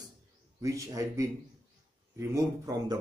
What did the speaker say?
Which has been removed from the.